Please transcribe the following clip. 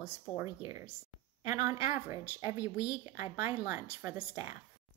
4 years. And on average, every week I buy lunch for the staff.